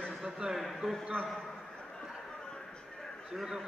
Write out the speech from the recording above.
Татаев Токка.